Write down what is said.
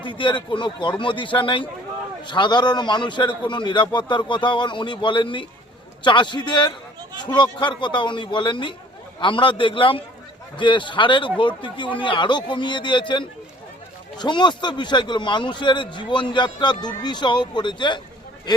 কোনো কর্মদিশা নেই, সাধারণ মানুষের কোনো নিরাপত্তার কথা উনি বলেননি, চাষিদের সুরক্ষার কথা উনি বলেননি। আমরা দেখলাম যে সারের ভর্তুকি উনি আরও কমিয়ে দিয়েছেন। সমস্ত বিষয়গুলো, মানুষের জীবনযাত্রা দুর্বিষহ পড়েছে।